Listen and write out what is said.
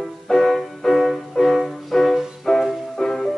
(no speech)